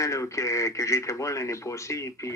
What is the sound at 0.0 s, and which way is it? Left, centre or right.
Speech, left.